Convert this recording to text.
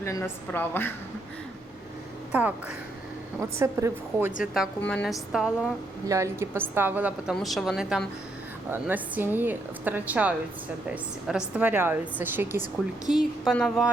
Справа. Так, оце при вході так у мене стало. Ляльки поставила, тому що вони там на стіні втрачаються десь, розтворяються. Ще якісь кульки.